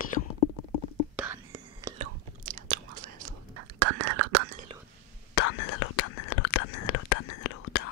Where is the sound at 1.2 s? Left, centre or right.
Right.